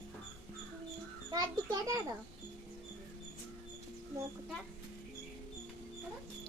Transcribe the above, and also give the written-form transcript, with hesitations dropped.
കടിക്കാനാണോ? നോക്കട്ടെ.